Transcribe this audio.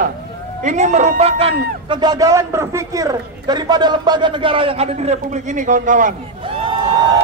Ini merupakan kegagalan berpikir daripada lembaga negara yang ada di Republik ini, kawan-kawan.